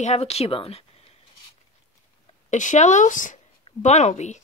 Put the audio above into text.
We have a Cubone. A Shellos, Bunnelby.